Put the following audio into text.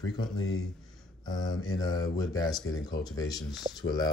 Frequently in a wood basket in cultivations to allow.